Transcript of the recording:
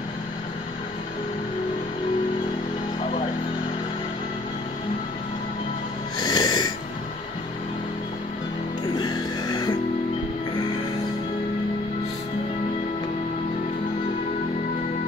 Bye-bye.